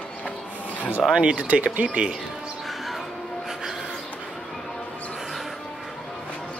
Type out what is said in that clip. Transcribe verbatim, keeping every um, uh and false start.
Because I need to take a pee-pee.